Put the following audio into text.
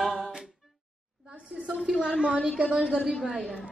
Da Associação Filarmónica Dons da Ribeira.